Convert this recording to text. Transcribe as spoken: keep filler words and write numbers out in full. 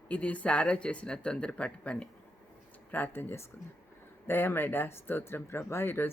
ఇది సారా చేసిన తొందరపాటు పని. ప్రార్థన చేసుకుందాం. దయామయుడా, స్తోత్రం ప్రభా. ఈరోజు.